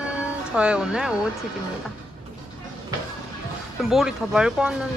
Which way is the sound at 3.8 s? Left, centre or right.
Centre.